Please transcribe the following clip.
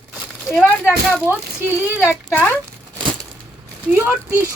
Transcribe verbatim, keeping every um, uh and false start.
এবার দেখাবো চিলির একটা পিওর টিস্যু।